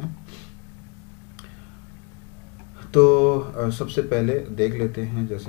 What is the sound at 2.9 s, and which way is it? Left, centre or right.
Speech, centre.